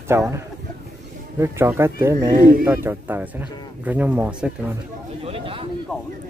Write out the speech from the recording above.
Cháu lúc cho cái tế mẹ cho cháu tờ xem rồi nhau mò sẽ cái.